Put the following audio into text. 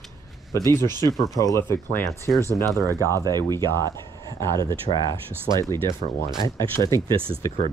But these are super prolific plants. Here's another agave we got out of the trash, a slightly different one. I think this is the Caribbean.